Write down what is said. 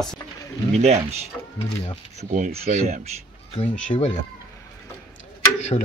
Mile yemiş. Mile ya. Şu şuraya yemiş. Şey var ya. Şöyle.